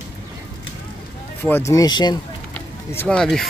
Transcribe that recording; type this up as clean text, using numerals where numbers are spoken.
For admission, it's gonna be.